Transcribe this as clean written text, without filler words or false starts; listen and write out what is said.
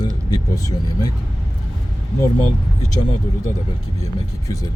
Bir porsiyon yemek. Normal İç Anadolu'da da belki bir yemek 250.